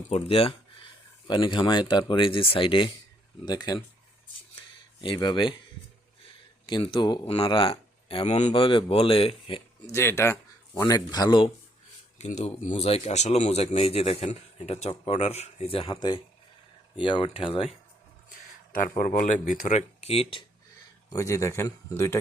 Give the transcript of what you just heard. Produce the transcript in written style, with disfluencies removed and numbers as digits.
উপর দিয়া পানি ঘামায়। তারপরে এই যে সাইডে দেখেন এইভাবে, কিন্তু ওনারা এমনভাবে বলে যে এটা অনেক ভালো, কিন্তু মোজাইক আসলে মোজাইক নেই। এই যে দেখেন এটা চক পাউডার, এই যে হাতে ইয়া উঠা যায়। তারপর বলে ভিতরে কিট, ওই যে দেখেন দুইটা।